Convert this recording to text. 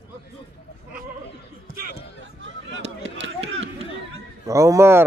عمر.